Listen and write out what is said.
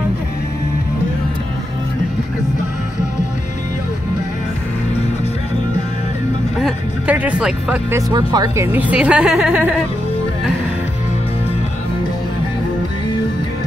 They're just like, fuck this, we're parking. You see that?